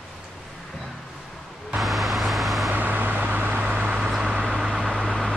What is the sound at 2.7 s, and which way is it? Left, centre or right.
Vehicle, right.